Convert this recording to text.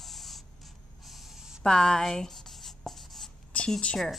by teacher.